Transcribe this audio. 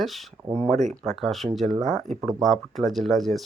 ఉమ్మడి ప్రకాశం జిల్లా, ఇప్పుడు బాపట్ల జిల్లా.